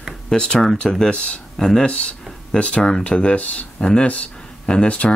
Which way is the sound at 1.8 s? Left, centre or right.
Left.